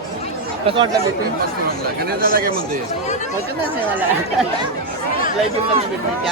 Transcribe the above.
कसं वाटलं भेटून? मस्त वाटलं. गणेश दादा काय म्हणतोय? बघत नाही मला, लय दिवसांनी भेटली.